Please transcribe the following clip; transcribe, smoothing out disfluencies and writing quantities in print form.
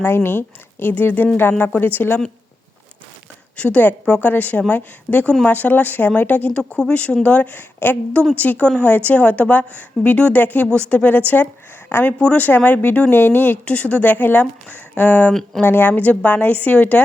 বানাইনি, ঈদের দিন রান্না করেছিলাম শুধু এক প্রকারের সেমাই। দেখুন মাশাআল্লাহ, সেমাইটা কিন্তু খুবই সুন্দর, একদম চিকন হয়েছে। হয়তোবা ভিডিও দেখেই বুঝতে পেরেছেন। আমি পুরো সেমাইয়ের ভিডিও নেইনি, একটু শুধু দেখাইলাম, মানে আমি যে বানাইছি ওইটা।